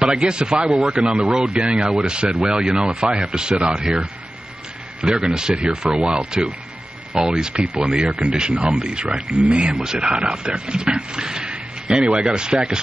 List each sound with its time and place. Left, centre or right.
0.0 s speech: right
5.0 s speech: centre
7.2 s speech: centre
11.5 s a sound: right
12.4 s speech: right